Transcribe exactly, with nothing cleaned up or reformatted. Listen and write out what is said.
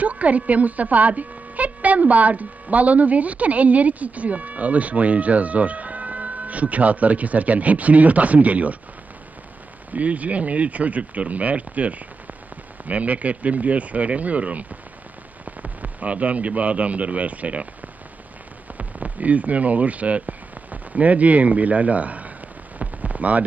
Çok garip be Mustafa abi. Hep ben bağırdım. Balonu verirken elleri titriyor. Alışmayınca zor. Şu kağıtları keserken hepsini yırtasım geliyor. Diyeceğim iyi çocuktur, merttir. Memleketlim diye söylemiyorum. Adam gibi adamdır vesselam. İznin olursa... Ne diyeyim Bilal ağa? Madem